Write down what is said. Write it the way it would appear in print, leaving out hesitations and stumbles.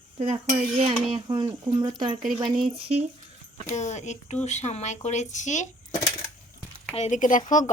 তো দেখো এই যে আমি এখন কুমড়োর তরকারি বানিয়েছি, তো একটু সামাই করেছি। আর এদিকে দেখো।